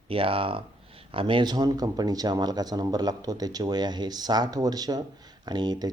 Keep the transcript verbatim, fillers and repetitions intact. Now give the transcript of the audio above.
या ॲमेझॉन कंपनीच्या मालकाचा नंबर लागतो. त्याचे वय आहे साठ वर्ष आणि ते.